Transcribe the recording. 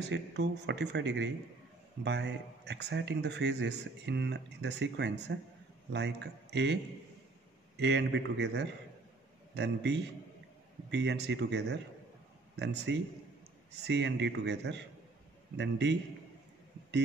It to 45 degree by exciting the phases in the sequence like A, A and B together, then B, B and C together, then C, C and D together, then D, D.